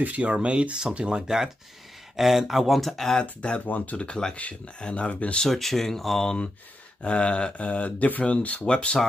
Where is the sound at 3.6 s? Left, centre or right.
Left.